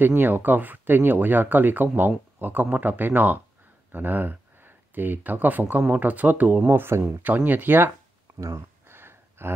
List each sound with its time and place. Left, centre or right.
0.0 s speech: right
8.4 s speech: right
8.8 s a sound: right